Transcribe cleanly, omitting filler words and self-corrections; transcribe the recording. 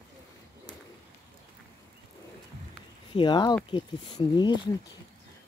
Фіалки, підсніжники.